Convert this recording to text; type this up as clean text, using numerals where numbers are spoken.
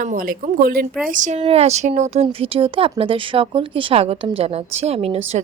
আসসালামু আলাইকুম। Golden price চ্যানেলের আজকের নতুন ভিডিওতে আপনাদের সকলকে স্বাগতম জানাচ্ছি। আমি নুসরাত।